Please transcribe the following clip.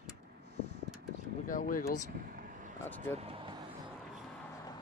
So look how wiggles. That's good.